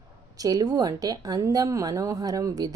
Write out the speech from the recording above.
చెలువు అంటే అందం, మనోహరం.